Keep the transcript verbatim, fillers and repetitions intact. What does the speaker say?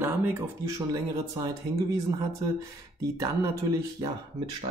Dynamik, auf die ich schon längere Zeit hingewiesen hatte, die dann natürlich ja mit